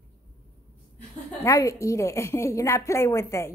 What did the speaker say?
Now you eat it. You're not play with it.